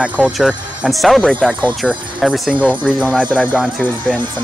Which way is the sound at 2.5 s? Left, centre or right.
Centre.